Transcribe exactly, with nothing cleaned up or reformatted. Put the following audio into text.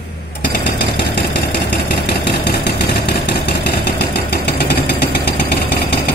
(no speech)